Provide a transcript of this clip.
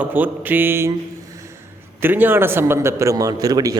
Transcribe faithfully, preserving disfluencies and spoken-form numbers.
போற்றி. திருஞான சம்பந்த பெருமான் திருவடிகள்.